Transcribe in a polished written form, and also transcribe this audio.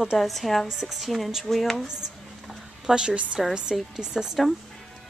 It does have 16-inch wheels, plus your star safety system.